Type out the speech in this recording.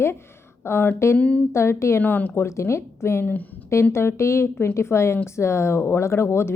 10:30 ಏನೋ ಅಂದ್ಕೊಳ್ತೀನಿ, 10:30 25 ಹಂಗೆ ಒಳಗಡೆ ಹೋದ್ವಿ.